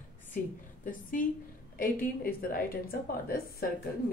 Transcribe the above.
C. The C18 is the right answer for this circle.